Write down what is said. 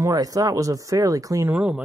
What I thought was a fairly clean room.